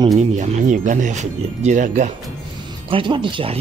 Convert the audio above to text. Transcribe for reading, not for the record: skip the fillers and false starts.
Mwenyini yamanyi Uganda yaffe gyeraga. Kale tuba tukyali.